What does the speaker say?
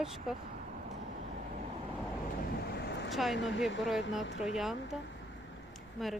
Чайно-гібридна троянда.